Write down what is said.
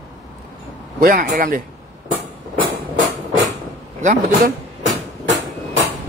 Goyang tak dalam dia? Pegang betul-betul.